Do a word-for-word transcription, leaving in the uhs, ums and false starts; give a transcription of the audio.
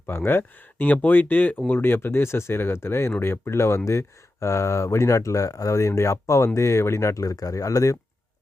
இருப்பாங்க. நீங்கள் போயிட்டு உங்களுடைய பிரதேச செயலகத்தில் என்னுடைய பிள்ளை வந்து வெளிநாட்டில், அதாவது என்னுடைய அப்பா வந்து வெளிநாட்டில் இருக்கார் அல்லது